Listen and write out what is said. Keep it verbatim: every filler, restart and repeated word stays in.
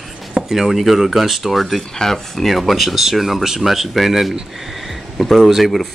You know, when you go to a gun store, they have, you know, a bunch of the serial numbers to match the bayonet. My brother was able to